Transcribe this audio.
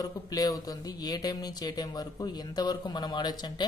వరకు ప్లే అవుతుంది, ఏ టైం నుంచి ఏ టైం వరకు, ఎంతవరకు మనం ఆడొచ్చు అంటే.